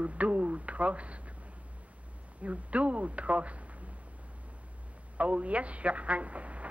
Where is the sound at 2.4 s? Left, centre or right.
Right.